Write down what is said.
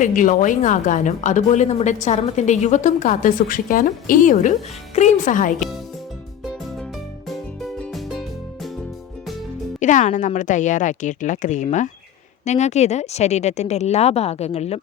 Glowing ആകാനും അതുപോലെ നമ്മുടെ ചർമ്മത്തിന്റെ യുവത്വം കാത്ത് സൂക്ഷിക്കാനും ഈ ഒരു ക്രീം സഹായിക്കും. ഇതാണ് നമ്മൾ തയ്യാറാക്കിയിട്ടുള്ള ക്രീം. നിങ്ങൾക്കിത് ശരീരത്തിന്റെ എല്ലാ ഭാഗങ്ങളിലും